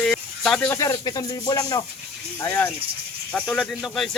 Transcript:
Sabi ko sir, 7,000 lang, no? Ayan. Katulad din nung kay